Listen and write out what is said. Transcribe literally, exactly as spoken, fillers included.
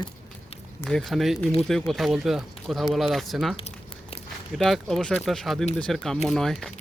যেখানে ইমুতেও কথা বলতে কথা বলা যাচ্ছে না। এটা অবশ্য একটা স্বাধীন দেশের কাম্য নয়।